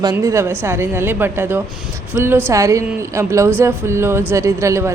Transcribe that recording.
ಬಂದಿದ್ದಾವೆ ಸ್ಯಾರಿನಲ್ಲಿ. ಬಟ್ ಅದು full sari ಬ್ಲೌಸೇ full ಜರಿದ್ರಲ್ಲಿ.